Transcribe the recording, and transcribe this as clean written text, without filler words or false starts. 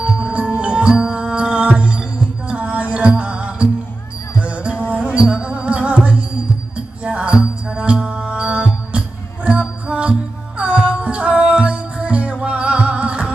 รูปหายกายร่าง เอ๋ย อย่างชรา รับคำอ้างเทวา